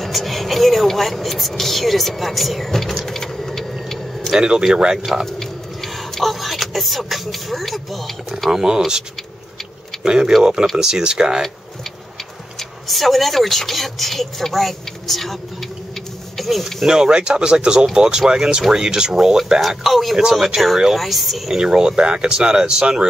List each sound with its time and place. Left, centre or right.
0.0 s speech: centre
3.1 s vehicle: centre
4.3 s speech: right
5.2 s speech: centre
8.5 s speech: centre
10.0 s speech: right
12.5 s speech: centre
16.3 s speech: centre
16.8 s speech: centre
17.1 s speech: right
19.1 s speech: centre
19.8 s speech: centre
21.5 s speech: right